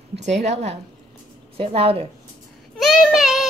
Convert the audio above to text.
Say it out loud. Say it louder. Name.